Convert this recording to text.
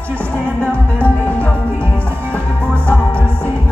Just stand up and make your peace. If you're looking for a song, just sing.